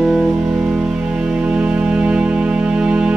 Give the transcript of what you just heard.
(no speech)